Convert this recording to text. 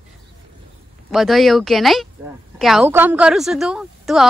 બધો એવું કે નહીં કે આવું કામ કરું છું તું.